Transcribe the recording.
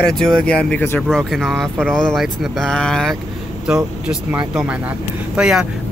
Gotta do again because they're broken off, but all the lights in the back, don't mind that. But yeah.